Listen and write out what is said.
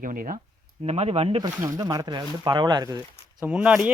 வேண்டியதான். இந்த மாதிரி வண்டு பிரச்சனை வந்து மரத்தில் வந்து பரவலாக இருக்குது. ஸோ முன்னாடியே.